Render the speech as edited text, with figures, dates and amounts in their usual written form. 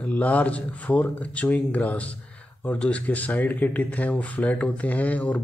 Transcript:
large for chewing grass. और जो इसके साइड के टीथ हैं वो फ्लैट होते हैं और।